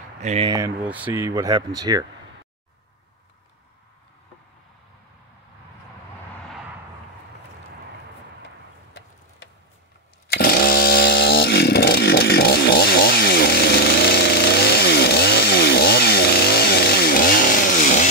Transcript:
And we'll see what happens here.